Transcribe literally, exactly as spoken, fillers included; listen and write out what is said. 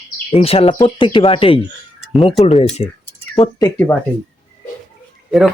ইনশাল্লাহ প্রত্যেকটি বাটেই মুকুল রয়েছে, প্রত্যেকটি বাটেই এরকম।